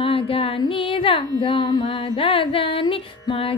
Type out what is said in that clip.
ग नि द ग म the the नि म।